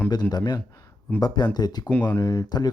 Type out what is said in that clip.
덤벼든다면 음바페한테 뒷공간을 털릴.